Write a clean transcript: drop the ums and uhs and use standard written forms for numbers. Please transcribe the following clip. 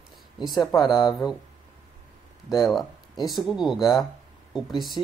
inseparável dela. Em segundo lugar, o princípio.